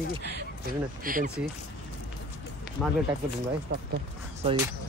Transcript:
हेर्नु न, you can C marble टाइपको ढुङ्गा है, टक्क सही।